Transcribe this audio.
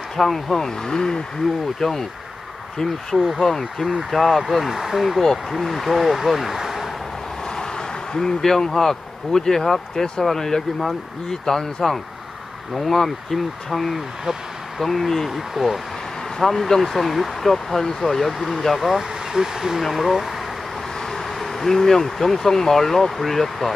창흥, 민유정, 김수흥, 김자근, 홍고, 김조근, 김병학, 부제학 대사관을 역임한 이단상, 농암 김창협 등이 있고 삼정성 육조판서 역임자가 수십 명으로 일명 정성마을로 불렸다.